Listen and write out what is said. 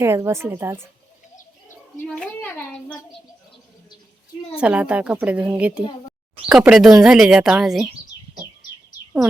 खेळत बसलेत आज. चला, आता कपडे धुवून घेते. कपडे धुवून झाले आता माझे. ऊन.